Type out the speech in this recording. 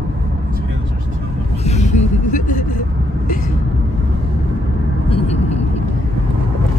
These hands are.